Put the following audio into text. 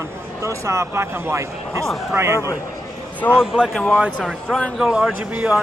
Those are black and white. This triangle. Perfect. So all black and whites are in triangle, RGB are